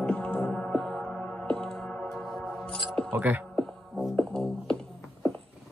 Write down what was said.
Ok.